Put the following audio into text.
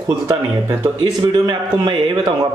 खुलता नहीं है। तो इस वीडियो में आपको मैं यही बताऊंगा।